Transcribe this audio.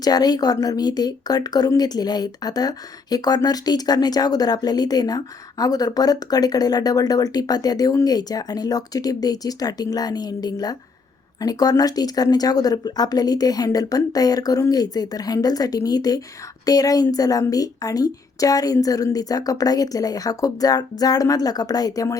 चारही कॉर्नर मी इथे कट करून घेतलेले आहेत. आता हे कॉर्नर स्टिच करण्याच्या अगोदर आपल्याला इथे ना अगोदर परत कडेकडेला डबल डबल टिपा त्या देऊन घ्यायच्या आणि लॉकची टीप द्यायची स्टार्टिंगला आणि एंडिंगला. आणि कॉर्नर स्टिच करण्याच्या अगोदर आपल्याला इथे हँडल पण तयार करून घ्यायचं आहे. तर हँडलसाठी मी इथे 13 इंच लांबी आणि 4 इंच रुंदीचा कपडा घेतलेला आहे. हा खूप जाडमधला कपडा आहे, त्यामुळे.